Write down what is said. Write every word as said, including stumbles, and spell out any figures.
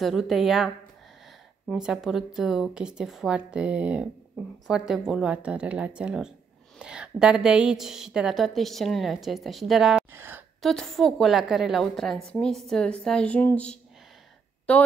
Sărute ea. Mi s-a părut o chestie foarte, foarte evoluată în relația lor. Dar de aici și de la toate scenele acestea și de la tot focul ăla care l-au transmis, să ajungi.